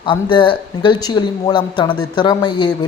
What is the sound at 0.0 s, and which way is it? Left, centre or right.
Speech, left.